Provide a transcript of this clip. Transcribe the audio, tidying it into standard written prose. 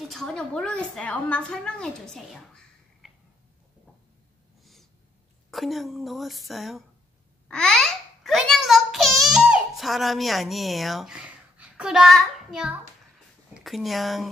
전혀 모르겠어요. 엄마 설명해 주세요. 그냥 놓았어요. 에? 그냥 넣기! 사람이 아니에요. 그럼요. 그냥.